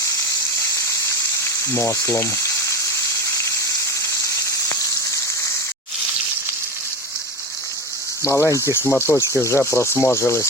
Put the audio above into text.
Маслом. Маленькі шматочки вже просмажились.